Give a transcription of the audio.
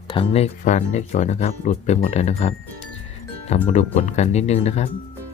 ทั้งเลขฟันเลขจอยนะครับ หลุดไปหมดเลยนะครับ เรามาดูผลกันนิดนึงนะครับ